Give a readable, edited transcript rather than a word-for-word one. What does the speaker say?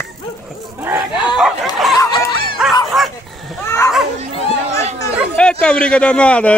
Eita briga danada!